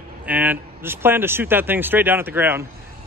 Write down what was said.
And just plan to shoot that thing straight down at the ground.